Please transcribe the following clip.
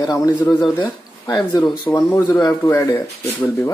Here how many zeros are there? 5 zeros. So one more zero I have to add here. So it will be what?